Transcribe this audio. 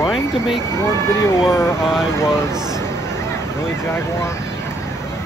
Trying to make one video where I was really Jaguar.